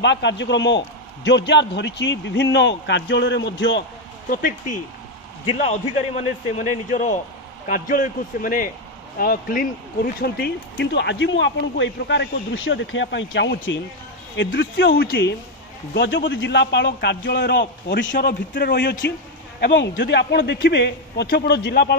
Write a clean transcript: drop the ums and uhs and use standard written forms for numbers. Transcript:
କାର୍ଯ୍ୟକ୍ରମ ଜୋରଦାର ଧରିଛି। ବିଭିନ୍ନ କାର୍ଯ୍ୟାଳୟରେ ମଧ୍ୟ ପ୍ରତ୍ୟେକଟି ଜିଲ୍ଲା ଅଧିକାରୀମାନେ ସେମାନେ ନିଜର କାର୍ଯ୍ୟାଳୟକୁ ସେମାନେ କ୍ଲିନ୍ କରୁଛନ୍ତି। କିନ୍ତୁ ଆଜି ମୁଁ ଆପଣଙ୍କୁ ଏହି ପ୍ରକାର ଏକ ଦୃଶ୍ୟ ଦେଖାଇବା ପାଇଁ ଚାହୁଁଛି। ଏ ଦୃଶ୍ୟ ହେଉଛି ଗଜପତି ଜିଲ୍ଲାପାଳ କାର୍ଯ୍ୟାଳୟର ପରିସର ଭିତରେ ରହିଅଛି ଏବଂ ଯଦି ଆପଣ ଦେଖିବେ ପଛପଟ ଜିଲ୍ଲାପାଳ।